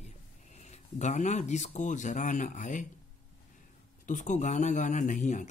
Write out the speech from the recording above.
गाना जिसको ज़रा न आए तो उसको गाना गाना नहीं आता।